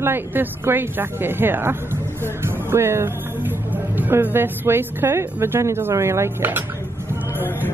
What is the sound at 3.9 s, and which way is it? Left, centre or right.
A woman's voice, right.